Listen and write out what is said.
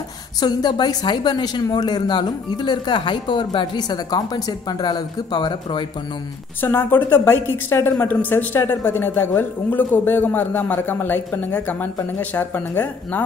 So இந்த bikes hibernation மோடில் இருந்தாலும் இதில் இருக்க high power batteries அதை காம்பன்சேட் பண்ணுற அளவுக்கு பவரை ப்ரொவைட் பண்ணும். ஸோ நான் கொடுத்த bike kick starter மற்றும் செல்ஃப் ஸ்டார்டர் பற்றின தகவல் உங்களுக்கு உபயோகமாக இருந்தால் மறக்காமல் லைக் பண்ணுங்கள், கமெண்ட் பண்ணுங்கள், ஷேர் பண்ணுங்கள். நான்